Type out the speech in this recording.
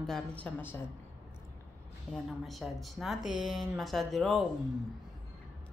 Gamit sa massage. Ayan ang massage natin. Massage room.